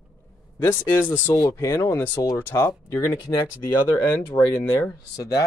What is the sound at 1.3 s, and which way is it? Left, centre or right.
Speech, left.